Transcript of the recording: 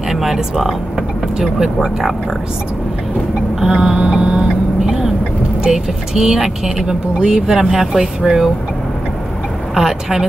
I might as well do a quick workout first. Yeah, day 15. I can't even believe that I'm halfway through. Time